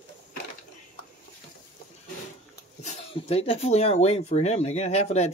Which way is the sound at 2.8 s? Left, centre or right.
Left.